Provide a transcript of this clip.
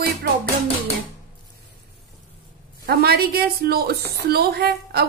कोई प्रॉब्लम नहीं है। हमारी गैस स्लो है। अब।